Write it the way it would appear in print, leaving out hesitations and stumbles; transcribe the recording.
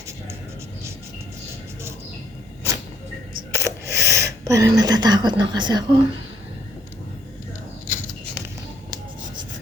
Parang natatakot na kasi ako.